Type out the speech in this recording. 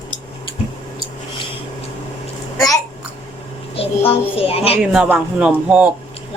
และ เอ็มกล้องเสียเนี่ย ให้อิ่มระวังขนมหก